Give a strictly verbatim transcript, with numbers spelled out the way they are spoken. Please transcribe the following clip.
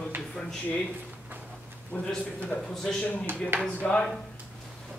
Differentiate with respect to the position, you get this guy.